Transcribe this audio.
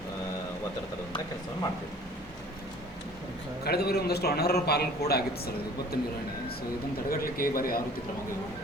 ಒತ್ತಡ ತರುವಂಥ ಕೆಲಸವನ್ನು ಮಾಡ್ತೀವಿ. ಕಳೆದ ಬಾರಿ ಒಂದಷ್ಟು ಅನರ್ಹರ ಪಾಲನ್ನು ಕೂಡ ಆಗಿತ್ತು ಸರ್ ವಿಪತ್ತು ನಿರ್ವಹಣೆ. ಸೊ ಇದನ್ನು ತಡೆಗಟ್ಟಲಿಕ್ಕೆ ಈ ಬಾರಿ ಯಾವ ರೀತಿ ಕ್ರಮ ಕೈಗೊಳ್ಳಿ?